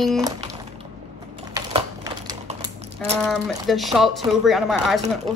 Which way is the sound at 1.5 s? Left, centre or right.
Centre.